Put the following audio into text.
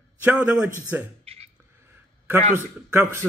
Ćao, devojčice. Kako se